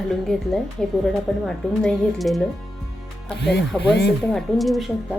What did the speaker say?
घालून घेतलं आहे. हे पुरण आपण वाटून नाही घेतलेलं, आपल्याला हवं असेल तर वाटून घेऊ शकता.